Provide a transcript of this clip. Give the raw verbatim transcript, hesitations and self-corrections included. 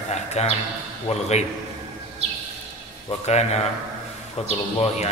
Ahkam wal ghaib. Wa kana fadlullahi.